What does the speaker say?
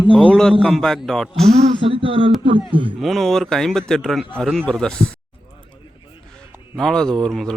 Bowler comeback dot. 3 ஓவருக்கு 58 run Arun brothers. நாலாவது over முதல்.